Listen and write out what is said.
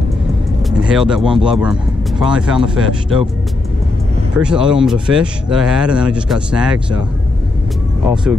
Inhaled that one bloodworm. Finally found the fish. Dope. Pretty sure the other one was a fish that I had, and then I just got snagged, so off to a